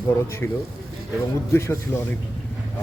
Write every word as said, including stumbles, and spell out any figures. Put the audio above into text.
বড় ছিল এবং উদ্দেশ্য ছিল অনেক।